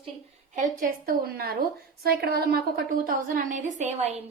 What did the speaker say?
Help చేస్తూ ఉన్నారు. So ఇక్కడ వల్ల మాకు ఒక 2000 అనేది సేవ్ అయింది.